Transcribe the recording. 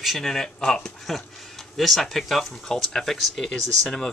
It up. This I picked up from Cults Epics. It is the Cinema.